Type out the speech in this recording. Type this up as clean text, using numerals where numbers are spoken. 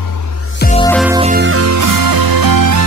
(no speech)